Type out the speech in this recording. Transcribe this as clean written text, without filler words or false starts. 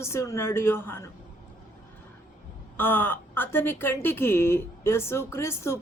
ఉన్నాడు యోహాను. అతని కంటికి యేసుక్రీస్తు.